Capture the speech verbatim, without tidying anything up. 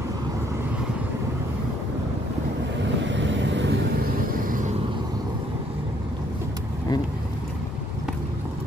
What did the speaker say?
Ừ.